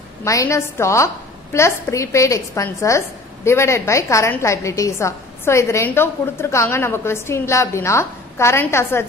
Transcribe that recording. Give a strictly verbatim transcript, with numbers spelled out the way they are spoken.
Minus stock plus prepaid expenses divided by current liabilities. So இது ரெண்டும் கொடுத்துருக்காங்க நம்ம கொஸ்டின்ல அப்படின்னா கரண்ட் அசட்ஸ்.